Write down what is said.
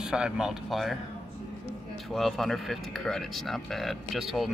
5 multiplier. 1250 credits, not bad. Just holding.